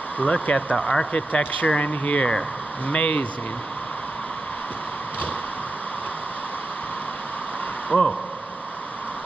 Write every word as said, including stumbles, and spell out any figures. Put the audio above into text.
Look at the architecture in here. Amazing. Whoa.